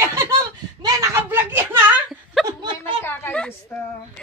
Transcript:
Ne, naka-vlog yan ha! May magkakagusto.